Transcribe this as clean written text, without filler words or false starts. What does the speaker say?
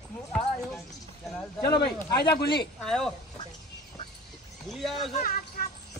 ચલો ભાઈ, આજા ગુલી. આયો. ગુલી આવ્યો છે.